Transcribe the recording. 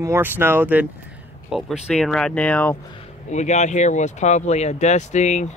More snow than what we're seeing right now. What we got here was probably a dusting.